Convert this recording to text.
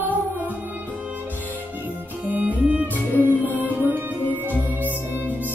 You came into my world with love so.